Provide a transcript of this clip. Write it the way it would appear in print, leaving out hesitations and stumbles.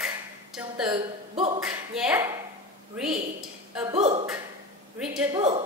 Trong từ book nhé. Read a book. Read a book.